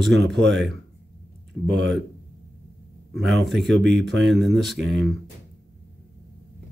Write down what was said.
Was going to play, but I don't think he'll be playing in this game.